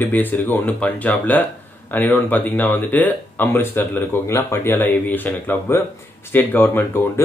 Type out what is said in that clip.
Base இருக்குது. ஒன்று பஞ்சாப்ல அண்ட் இன்னொன்று பார்த்தீங்கன்னா வந்துட்டு அம்ரிஸ்தரில் இருக்கு, ஓகேங்களா. Patiala aviation club state government owned.